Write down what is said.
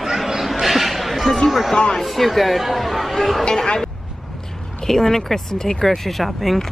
Because you were gone. Too good. And I. Caitlin and Kristen take grocery shopping.